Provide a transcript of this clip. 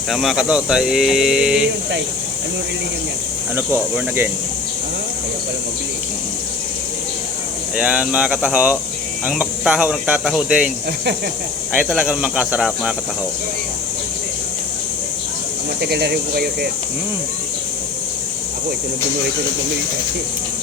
Kaya mga kataho, tayo Reliyon, tay. Anong reliyon yan? Ano po, born again. Ah, kaya pala mabili. Ayan mga kataho, ang magtaho nagtataho din. Ay talaga naman kasarap mga kataho. Matagal na rin po kayo, sir. Ako, ito na binuhay ko ng pamilya.